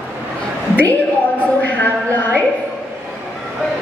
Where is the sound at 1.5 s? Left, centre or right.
Left.